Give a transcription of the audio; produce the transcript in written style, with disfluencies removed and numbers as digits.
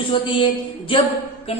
होती है। जब।